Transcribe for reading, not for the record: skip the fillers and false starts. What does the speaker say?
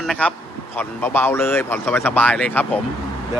นะครับ ผ่อนเบาๆเลย ผ่อนสบายๆเลยครับผมเดี๋ยว